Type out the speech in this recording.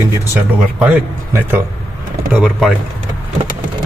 Dito sa lower part na ito. Lower part.